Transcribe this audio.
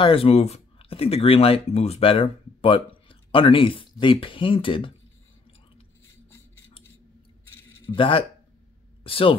Tires move. I think the Greenlite moves better, but underneath, they painted that silver.